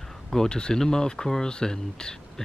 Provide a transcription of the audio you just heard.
Go to cinema, of course, and